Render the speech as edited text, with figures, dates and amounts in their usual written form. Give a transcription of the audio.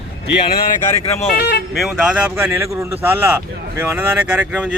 ఈ అన్నదాన కార్యక్రమం మేము దాదాపుగా నెలకు 2 సార్లు మేము అన్నదాన కార్యక్రమం.